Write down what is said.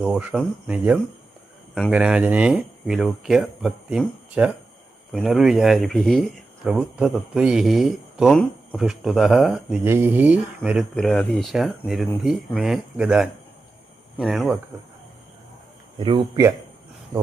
ദോഷം നിജം അംഗനാജനെ വിലോക്യ ഭക്തിം ച പുനർവിചാരിഭിഃ പ്രബുദ്ധതത്വൈഃ ത്വം അഭിഷ്ടുതഃ ദ്വിജൈഃ മരുത്പുരാധീശ നിരുന്ധി മേ ഗദാൻ. ഇങ്ങനെയാണ് വാക്കുകൾ. രൂപ്യ.